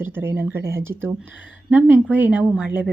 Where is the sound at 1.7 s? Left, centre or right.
Right.